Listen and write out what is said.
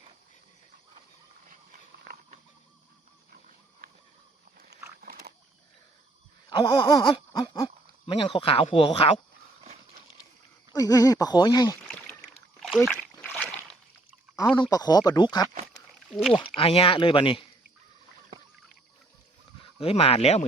เอา มันยังขาวๆ หัวขาวๆ เอ้ย เอ้ย เอ้ย ปลาขอใหญ่ เอ้ย เอา น้องปลาขอปลาดุกครับ โอ้ อายะเลยบัดนี้ เอ้ย หมานแล้วมื้อ